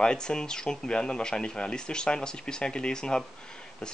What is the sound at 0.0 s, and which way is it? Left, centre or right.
Speech, centre.